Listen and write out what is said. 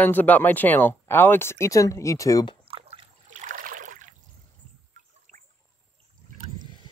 About my channel, Alex Eaton YouTube.